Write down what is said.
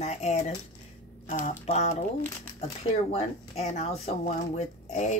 I added a bottle, a clear one, and also one with a